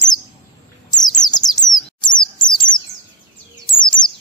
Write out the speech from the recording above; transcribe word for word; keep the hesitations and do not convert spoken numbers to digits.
(no speech)